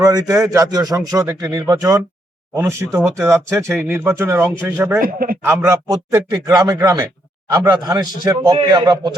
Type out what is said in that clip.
ফেব্রুয়ারিতে জাতীয় সংসদ একটি নির্বাচন অনুষ্ঠিত হতে যাচ্ছে। সেই নির্বাচনের অংশ হিসেবে আমরা প্রত্যেকটি গ্রামে গ্রামে আমরা ধানের শীষের পক্ষে আমরা প্রচার।